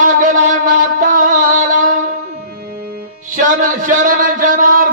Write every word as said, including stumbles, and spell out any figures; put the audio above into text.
लागला नाताला, शरण शरण जनार्दन.